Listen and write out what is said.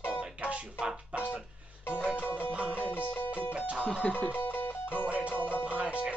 All the gash, you fat bastard. Who ate all the pies? Jupiter. Who ate all the pies?